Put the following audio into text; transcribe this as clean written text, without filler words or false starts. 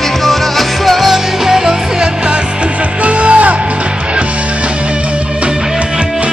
Mi corazón y que lo sientas tú.